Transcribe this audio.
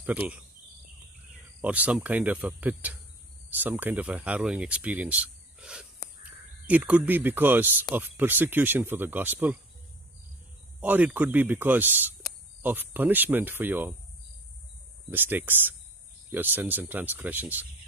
Hospital or some kind of a pit, some kind of a harrowing experience. It could be because of persecution for the gospel, or it could be because of punishment for your mistakes, your sins and transgressions.